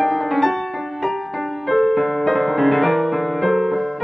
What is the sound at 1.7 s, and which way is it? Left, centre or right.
Music, centre.